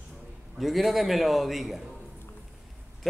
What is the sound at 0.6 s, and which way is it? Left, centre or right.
A man's voice, centre.